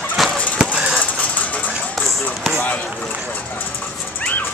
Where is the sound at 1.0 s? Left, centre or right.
Left.